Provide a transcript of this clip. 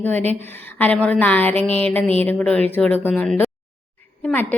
ഒരു അരമുറി നാരങ്ങയുടെ നീരും കൂടെ ഒഴിച്ചു കൊടുക്കുന്നുണ്ട്. ഇനി മറ്റൊരു